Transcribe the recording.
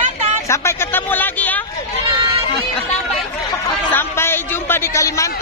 Sampai ketemu lagi ya. Sampai jumpa di Kalimantan.